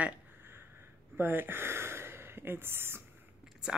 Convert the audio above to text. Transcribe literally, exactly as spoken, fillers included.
But it's, it's